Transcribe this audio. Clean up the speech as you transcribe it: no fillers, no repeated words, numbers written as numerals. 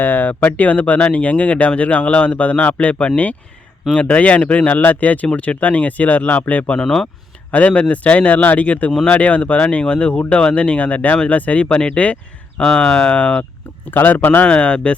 பட்டி வந்து பார்த்தீங்கன்னா நீங்கள் எங்கெங்கே டேமேஜ் இருக்கோ அங்கெல்லாம் வந்து பார்த்தீங்கன்னா அப்ளை பண்ணி ட்ரை ஆன பிறகு நல்லா தேய்ச்சி முடிச்சுட்டு தான் நீங்கள் சீலர்லாம் அப்ளை பண்ணணும். அதேமாதிரி இந்த ஸ்டைனர்லாம் அடிக்கிறதுக்கு முன்னாடியே வந்து பார்த்தீங்கன்னா நீங்கள் வந்து ஹுட்டை வந்து நீங்கள் அந்த டேமேஜ்லாம் சரி பண்ணிவிட்டு கலர் பண்ணால்.